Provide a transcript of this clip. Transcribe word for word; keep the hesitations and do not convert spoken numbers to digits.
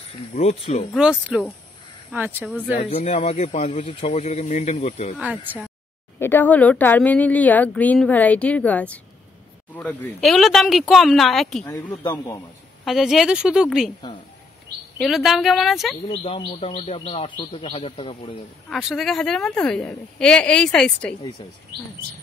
Growth slow. Growth slow, আচ্ছা বুঝতে পেরেছি। যার জন্য আমাকে পাঁচ বছর ছ বছরকে মেনটেন করতে হচ্ছে। আচ্ছা, এটা হলো টার্মিনালিয়া গ্রিন ভ্যারাইটির গাছ। পুরোটা গ্রিন। এগুলোর দাম কি কম না একই? হ্যাঁ, এগুলোর দাম কম আছে। আচ্ছা, যেহেতু শুধু গ্রিন। হ্যাঁ। এগুলোর দাম কেমন আছে? এগুলোর দাম মোটামুটি আপনার আটশো থেকে হাজার টাকা পড়ে যাবে। আটশো থেকে হাজারের মধ্যে হয়ে যাবে। এই সাইজটাই? এই সাইজ। আচ্ছা।